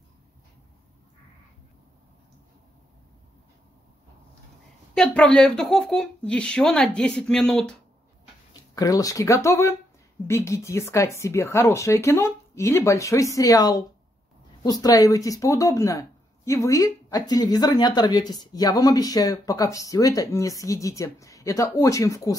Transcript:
И отправляю в духовку еще на 10 минут. Крылышки готовы. Бегите искать себе хорошее кино или большой сериал. Устраивайтесь поудобно, и вы от телевизора не оторветесь. Я вам обещаю, пока все это не съедите. Это очень вкусно.